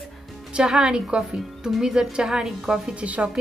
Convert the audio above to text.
चहा आणि कॉफी. तुम्ही जर चहा आणि कॉफीचे शौकीन.